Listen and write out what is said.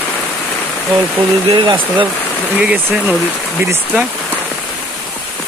অল্প দূরে রাস্তাটা ভেঙে গেছে, নদীর ব্রিজটা।